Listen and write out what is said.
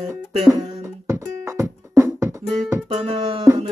Erdbeeren, mit Bananen.